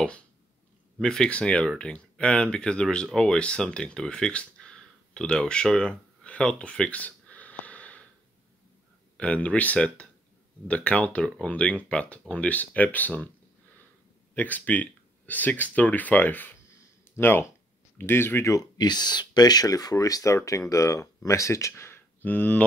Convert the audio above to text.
Me fixing everything, and because there is always something to be fixed, today I will show you how to fix and reset the counter on the inkpad on this Epson XP-635. Now, this video is specially for restarting the message, not